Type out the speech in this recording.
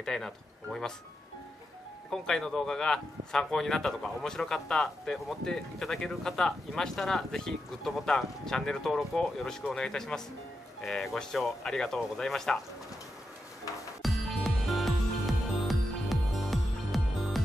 たいなと思います。今回の動画が参考になったとか面白かったって思っていただける方いましたら、ぜひグッドボタン、チャンネル登録をよろしくお願いいたします。ご視聴ありがとうございました。